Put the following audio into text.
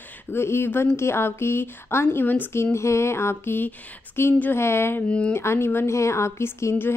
Even के आपकी uneven skin है, आपकी स्किन जो है अनइवन है, आपकी स्किन जो है।